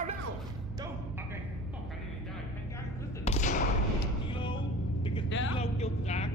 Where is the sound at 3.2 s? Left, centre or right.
Left.